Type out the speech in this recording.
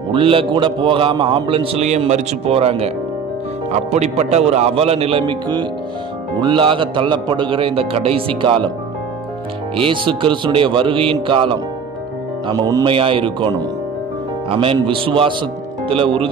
உள்ளே கூட போகாமல் ஆம்புலன்ஸ்லேயே மரிச்சு போகிறாங்க. அப்படிப்பட்ட ஒரு அவல நிலைமைக்கு உள்ளாக தள்ளப்படுகிற இந்த கடைசி காலம், இயேசு கிறிஸ்துனுடைய வருகையின் காலம், நாம் உண்மையாக இருக்கணும். ஆமென். விசுவாசத்தில் உறுதி.